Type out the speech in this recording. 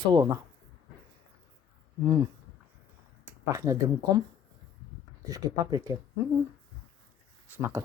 Солона. Пахне димком. Трішки паприки. Смакота.